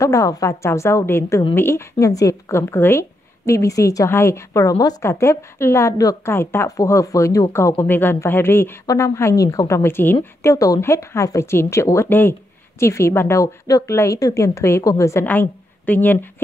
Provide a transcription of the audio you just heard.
Tóc đỏ và cháu dâu đến từ Mỹ nhân dịp đám cưới. BBC cho hay Promote Cape là được cải tạo phù hợp với nhu cầu của Meghan và Harry vào năm 2019, tiêu tốn hết 2,9 triệu USD. Chi phí ban đầu được lấy từ tiền thuế của người dân Anh. Tuy nhiên, khi